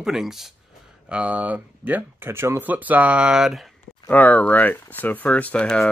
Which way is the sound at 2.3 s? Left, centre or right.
Right.